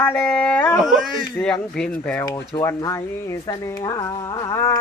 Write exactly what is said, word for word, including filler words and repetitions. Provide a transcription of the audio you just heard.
แล้ว เสียงพินแผ่วชวนให้เสน่หา